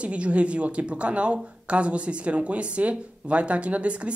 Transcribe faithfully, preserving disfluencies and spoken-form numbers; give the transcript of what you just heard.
Esse vídeo review aqui pro canal, caso vocês queiram conhecer, vai estar aqui na descrição.